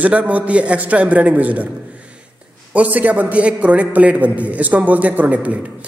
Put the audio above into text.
Mesoderm होती है extra embryonic mesoderm, उससे क्या बनती है, एक क्रोनिक प्लेट बनती है, इसको हम बोलते हैं क्रोनिक प्लेट।